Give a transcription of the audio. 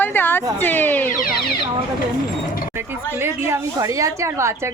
আসছে। স্কুলে দিয়ে আমি ঘরে যাচ্ছি আর বাচ্চা।